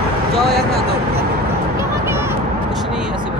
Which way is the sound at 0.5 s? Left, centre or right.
Right.